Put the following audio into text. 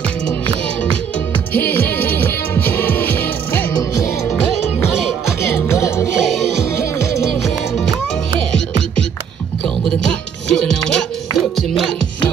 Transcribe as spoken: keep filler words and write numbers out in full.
코 묻은 티 삐져나온 립 거친 머리.